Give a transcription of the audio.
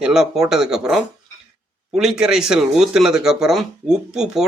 எல்லாம் போட்டதுக்கப்புறம் புளிக்கரைசல் ஊற்றுனதுக்கப்புறம் உப்பு.